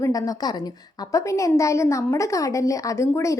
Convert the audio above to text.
ഉണ്ടെന്നൊക്കെ അറിഞ്ഞു. അപ്പോൾ പിന്നെ എന്തായാലും നമ്മുടെ ഗാർഡനിൽ അതും കൂടെ.